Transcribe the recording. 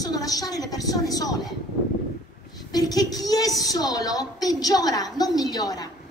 Lasciare le persone sole, perché chi è solo peggiora, non migliora.